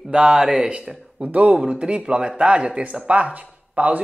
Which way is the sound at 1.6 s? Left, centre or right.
Right.